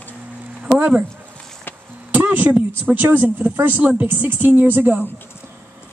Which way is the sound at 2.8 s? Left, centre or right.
Right.